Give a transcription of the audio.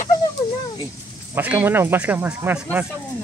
Mask ka muna, magmask ka, mask, mask, mask.